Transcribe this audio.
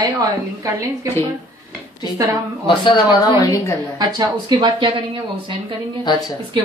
Oiling कर लें इसके ऊपर इस तरह हम मकसद हमारा ऑयलिंग करना है। अच्छा, उसके बाद क्या करेंगे, वो हुसैन करेंगे। अच्छा, इसके।